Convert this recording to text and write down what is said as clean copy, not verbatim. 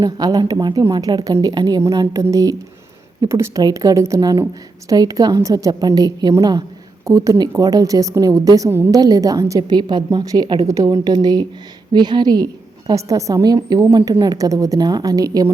అలాంటి మాటలు మాట్లాడకండి అని యమున అంటుంది. ఇప్పుడు స్ట్రైట్గా అడుగుతున్నాను, స్ట్రైట్గా ఆన్సర్ చెప్పండి. యమున కూతుర్ని కోడలు చేసుకునే ఉద్దేశం ఉందా లేదా అని చెప్పి పద్మాక్షి అడుగుతూ ఉంటుంది. విహారీ కాస్త సమయం ఇవ్వమంటున్నాడు కదా వదిన అని యమున.